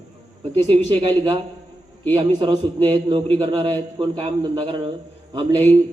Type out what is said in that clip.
पण त्याचे विषय काय लिहिता की आम्ही सर्व सुज्ञ आहेत, नोकरी करणार आहेत, कोण काम धंदा करणार, आमल्याही.